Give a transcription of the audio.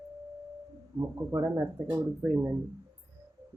ముక్క కూడా మెత్తగా ఉడికిపోయిందండి.